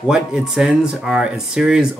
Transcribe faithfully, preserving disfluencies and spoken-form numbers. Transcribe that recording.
What it sends are a series